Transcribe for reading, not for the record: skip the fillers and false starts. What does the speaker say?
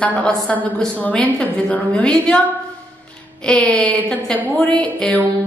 Stanno passando in questo momento e vedono il mio video, e tanti auguri e un